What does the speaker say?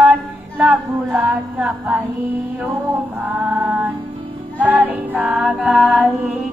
Nagulat nga pahiyuman, dali na.